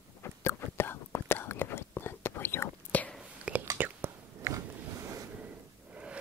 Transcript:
Буду вот так выдавливать на твое личико.